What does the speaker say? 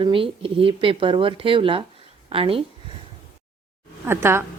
मी ही पेपरवर ठेवला आणि आता.